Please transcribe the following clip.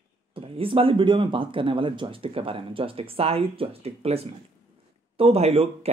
तो भाई इस वाले वीडियो में बात करने वाले जॉयस्टिक के बारे में, joystick size, joystick placement. तो भाई लोग।